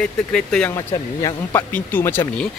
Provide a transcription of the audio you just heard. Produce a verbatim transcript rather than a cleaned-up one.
Kereta-kereta yang macam ni, yang empat pintu macam ni.